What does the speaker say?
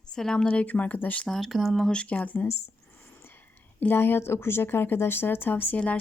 Selamünaleyküm arkadaşlar. Kanalıma hoş geldiniz. İlahiyat okuyacak arkadaşlara tavsiyeler.